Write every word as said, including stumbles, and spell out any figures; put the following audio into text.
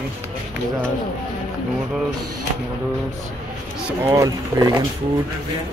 These are noodles, noodles. It's all vegan food.